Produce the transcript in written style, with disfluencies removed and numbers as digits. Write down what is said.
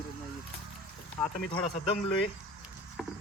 आता मी थोडासा दमलोय.